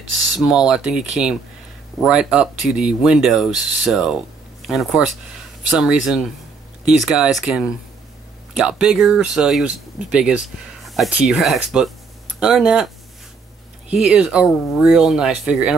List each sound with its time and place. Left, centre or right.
0.3 s speech: centre